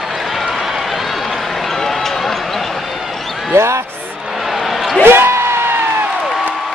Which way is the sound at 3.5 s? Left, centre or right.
Right.